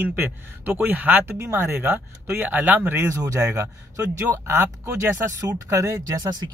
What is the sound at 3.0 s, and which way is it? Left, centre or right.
Speech, right.